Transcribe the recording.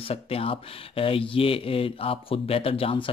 सकते हैं आप, ये आप खुद बेहतर जान सकते।